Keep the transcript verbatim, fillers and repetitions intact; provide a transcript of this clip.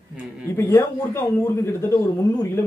இப்போ என் ஊருக்கும் அவங்க ஊருக்கும் கிட்டத்தட்ட ஒரு முந்நூறு கிலோ.